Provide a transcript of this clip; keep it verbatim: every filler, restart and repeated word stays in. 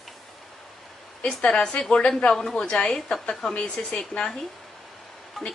इस तरह से गोल्डन ब्राउन हो जाए तब तक हमें इसे सेकना है।